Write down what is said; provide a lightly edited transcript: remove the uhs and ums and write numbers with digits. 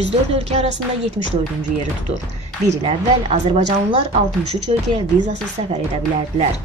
104 ölkə arasında 74-cü yeri tutur. Bir il əvvəl azərbaycanlılar 63 ölkəyə vizasız səfər edə bilərdilər.